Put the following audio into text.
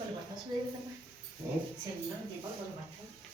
పడతావు.